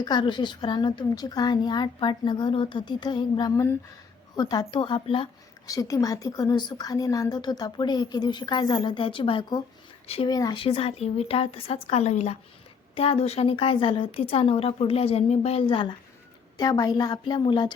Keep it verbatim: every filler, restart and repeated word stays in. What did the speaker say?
ऐका ऋषीश्वरांनो तुमची कहाणी. आटपाट नगर होतं. तिथं एक ब्राह्मण होता. तो आपला शेतीभाती करून सुखाने नांदत होता. पुढे एके दिवशी काय झालं, त्याची बायको शिवेनाशी झाली. विटाळ तसाच कालविला. त्या दोषाने काय झालं, तिचा नवरा पुढल्या जन्मी बैल झाला. त्या बाईला आपल्या मुलाच्या.